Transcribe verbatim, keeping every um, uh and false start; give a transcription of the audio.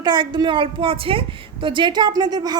একদমই অল্প আছে। তো যেটা আপনাদের ভালো।